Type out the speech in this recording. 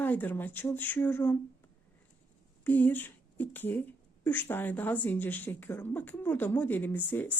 Kaydırma çalışıyorum. 1, 2, 3 tane daha zincir çekiyorum. Bakın burada modelimizi